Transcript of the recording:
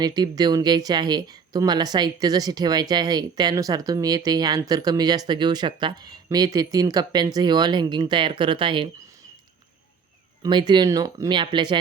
टीप देऊन घ्यायची आहे. तुम्हाला साहित्य जसे ठेवायचे आहे त्यानुसार तुम्ही येथे हे अंतर कमी जास्त घेऊ शकता. मी येथे 3 कप्प्यांचं हे वॉल हँगिंग तयार करत आहे. मैत्रिणींनो, मी आपल्या.